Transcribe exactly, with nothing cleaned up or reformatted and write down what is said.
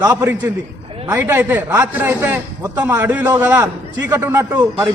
దాపురించింది. Night అయితే, రాత్రి అయితే మొత్తం అడవిలో కదా చీకటి ఉన్నట్టు మరి.